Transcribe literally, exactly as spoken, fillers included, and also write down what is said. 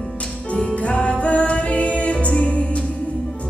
Ti kaj verjeti.